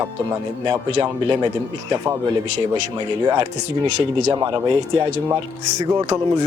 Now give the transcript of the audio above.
Yaptım, hani ne yapacağımı bilemedim. İlk defa böyle bir şey başıma geliyor. Ertesi gün işe gideceğim, arabaya ihtiyacım var. Sigortalımız.